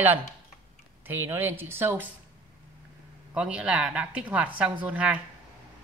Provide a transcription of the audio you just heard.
Lần thì nó lên chữ show, có nghĩa là đã kích hoạt xong zone 2.